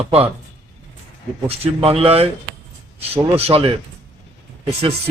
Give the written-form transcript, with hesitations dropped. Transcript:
ব্যাপার যে পশ্চিমবাংলায় 16 সালের এসএসসি।